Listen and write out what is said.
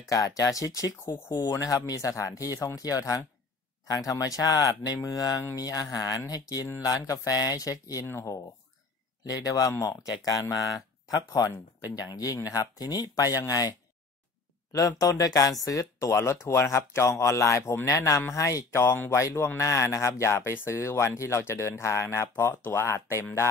ากาศจะชิคๆ cool ๆนะครับ มีสถานที่ท่องเที่ยวทั้ง ทางธรรมชาติในเมืองมีอาหารให้กินร้านกาแฟให้เช็คอินโอ้โห เรียกได้ว่าเหมาะแก่การมาพักผ่อนเป็นอย่างยิ่งนะครับ ทีนี้ไปยังไง เริ่มต้นด้วยการซื้อตั๋วรถทัวร์นะครับ จองออนไลน์ผมแนะนำให้จองไว้ล่วงหน้านะครับ อย่าไปซื้อวันที่เราจะเดินทางนะครับ เพราะตั๋วอาจเต็มได้